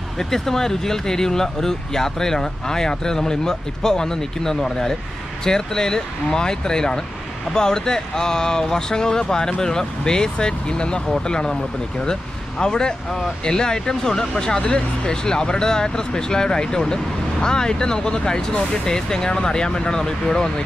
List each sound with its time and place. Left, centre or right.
0.2 s speech: centre